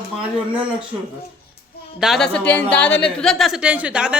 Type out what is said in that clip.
माझ्यावर लय लक्ष होतं. दादाचं टेन्शन, दादाला तुझंच असं टेन्शन दादा.